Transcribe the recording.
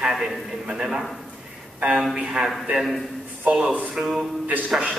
Had in Manila, and we had then follow-through discussions.